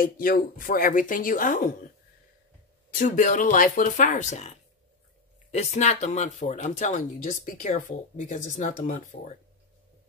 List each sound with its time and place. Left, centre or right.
0.0 s speech: left
2.9 s speech: left